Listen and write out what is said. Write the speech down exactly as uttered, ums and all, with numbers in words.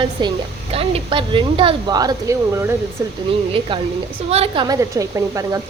செய்யுங்க. கண்டிப்பாக ரெண்டாவது வாரத்துலேயே உங்களோட ரிசல்ட் நீங்களே காண்பீங்க. ஸோ மறக்காமல் இதை ட்ரை பண்ணி பாருங்கள்.